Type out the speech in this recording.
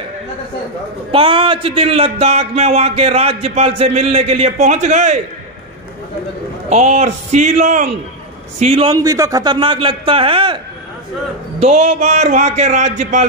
5 दिन लद्दाख में वहां के राज्यपाल से मिलने के लिए पहुंच गए। और शिलोंग भी तो खतरनाक लगता है, 2 बार वहां के राज्यपाल।